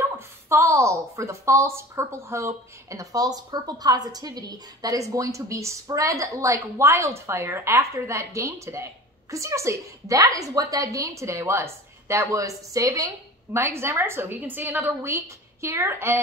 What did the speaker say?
Don't fall for the false purple hope and the false purple positivity that is going to be spread like wildfire after that game today. Because seriously, that is what that game today was. That was saving Mike Zimmer so he can see another week here.